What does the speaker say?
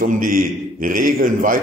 Um die Regeln.